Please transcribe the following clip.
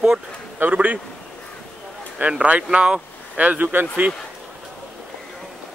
Everybody, and right now, as you can see,